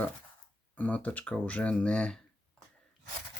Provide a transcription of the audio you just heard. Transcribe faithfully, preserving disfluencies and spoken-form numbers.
Маточка вже не.